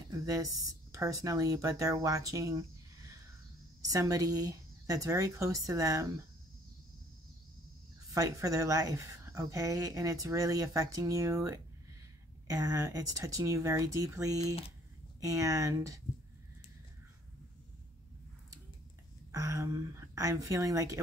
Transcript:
This personally, but they're watching somebody that's very close to them fight for their life, okay? And it's really affecting you. It's touching you very deeply. And I'm feeling like it